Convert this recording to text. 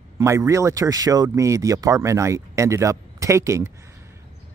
My realtor showed me the apartment I ended up taking.